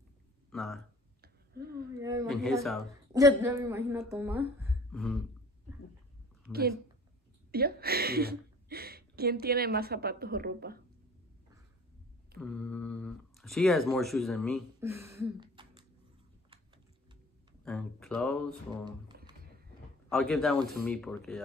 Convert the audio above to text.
Nah. No, ya me imagino, In his house. Ya me imagino a tu mamá. ¿Quién? ¿Ya? Yeah. ¿Quién tiene más zapatos o ropa? She has more shoes than me. And clothes, well, I'll give that one to me porque.